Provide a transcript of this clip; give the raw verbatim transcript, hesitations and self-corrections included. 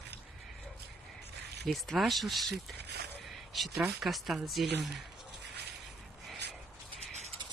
Листва шуршит. Еще травка осталась зеленая.